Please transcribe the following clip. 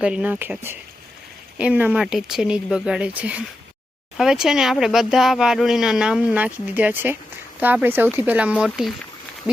કરી નાખ્યા છે. એમના માટે જ છે, નહીં જ બગાડે છે. હવે છે ને આપણે બધા પાડોળીના નામ નાખી દીધા છે. તો આપણે સૌથી પહેલાં મોટી.